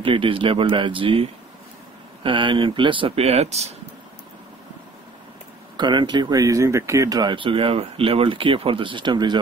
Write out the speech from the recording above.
It is labeled as G, and in place of H, currently we are using the K drive, so we have labeled K for the system.